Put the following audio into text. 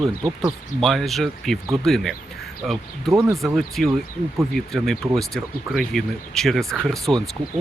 Тобто майже півгодини. Дрони залетіли у повітряний простір України через Херсонську.